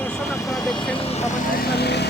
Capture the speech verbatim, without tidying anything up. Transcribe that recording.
দর্শক, আপনারা দেখছেন জামাত ইসলামী।